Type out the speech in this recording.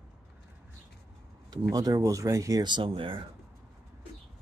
The mother was right here somewhere.